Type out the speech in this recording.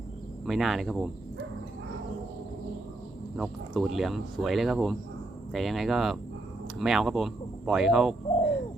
ไม่น่าเลยครับผม นกตูดเหลืองสวยเลยครับผม แต่ยังไงก็ ไม่เอาครับผม ปล่อยเขา